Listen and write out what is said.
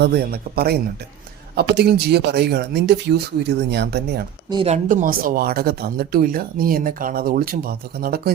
എന്നൊക്കെ പറയുന്നുണ്ട്. അപ്പോഴത്തേക്കും ജിയ പറയുകയാണ്, നിന്റെ ഫ്യൂസ് ഊരിയത് ഞാൻ തന്നെയാണ്. നീ 2 മാസം വാടക തന്നിട്ടുമില്ല, നീ എന്നെ കാണാതെ ഒളിച്ചും പാത്തൊക്കെ നടക്കുകയും.